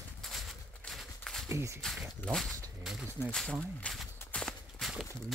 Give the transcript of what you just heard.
Easy to get lost here, there's no signs. You've got to